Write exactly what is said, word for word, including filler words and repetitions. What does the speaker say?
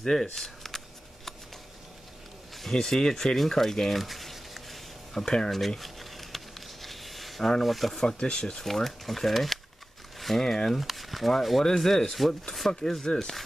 This. You see, a trading card game. Apparently. I don't know what the fuck this shit's for. Okay. And what what is this? What the fuck is this?